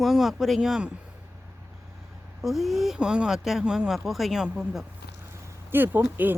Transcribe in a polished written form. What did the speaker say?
หัวงอกบ่ได้ย้อม โอ้ยหัวงอกจ้าหัวงอกบ่ค่อยย้อมผมดอก ยืดผมเอง